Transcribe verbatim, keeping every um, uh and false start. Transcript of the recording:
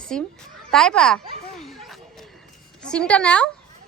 সিম তাই পা, সিমটা নাও।